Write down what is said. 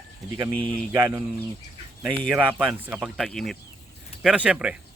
Hindi kami ganon nahihirapan kapag tag-init. Pero syempre,